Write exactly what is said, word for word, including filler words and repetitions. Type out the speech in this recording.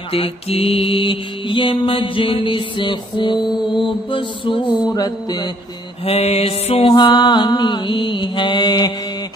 की ये मजलिस खूबसूरत है, सुहानी है।